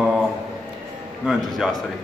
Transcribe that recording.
Non entusiasta di